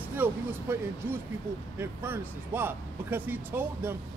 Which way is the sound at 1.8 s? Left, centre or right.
Centre.